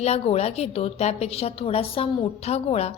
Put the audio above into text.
गोळा घेतो त्यापेक्षा थोडासा मोठा गोळा.